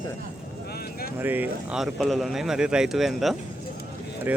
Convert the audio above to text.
మరి 6 పళ్ళలు ఉన్నాయి. మరి రైతు ఎంత? మరి.